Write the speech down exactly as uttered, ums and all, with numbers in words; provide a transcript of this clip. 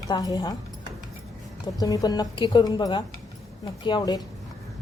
आहे हा. तर तुम्ही पण नक्की करून बघा, नक्की आवडेल.